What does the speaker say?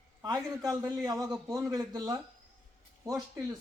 ಆಗಿನ ಕಾಲದಲ್ಲಿ ಯಾವಾಗ ಫೋನ್ಗಳಿದ್ದಿಲ್ಲ, ಪೋಸ್ಟ್ ಇಲ್ಲಿ.